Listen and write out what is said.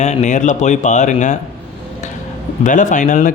நேரில் போய் பாருங்கள். விலை ஃபைனல்னு.